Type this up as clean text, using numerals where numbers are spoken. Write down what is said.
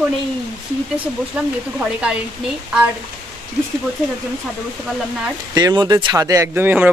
এখন এই সিঁড়িতে এসে বসলাম, যেহেতু ঘরে কারেন্ট নেই আর বৃষ্টি পড়ছে, তার জন্য ছাদে বসতে পারলাম না। আর এর মধ্যে ছাদে একদমই আমরা।